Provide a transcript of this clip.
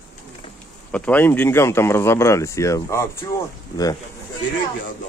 По твоим деньгам там разобрались, я. А, все? Да. Сереге отдал.